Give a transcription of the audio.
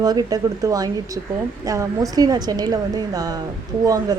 கிட்ட கொடுத்து வாங்கிட்டுருக்கோம். மோஸ்ட்லி நான் சென்னையில் வந்து இந்த பூ வாங்குறது.